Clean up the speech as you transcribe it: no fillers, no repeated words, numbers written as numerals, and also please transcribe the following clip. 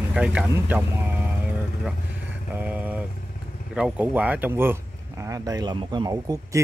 Cây cảnh trồng rau củ quả trong vườn. Đây là một cái mẫu cuốc chim.